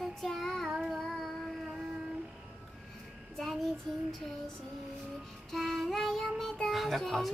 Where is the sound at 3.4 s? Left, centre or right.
Centre.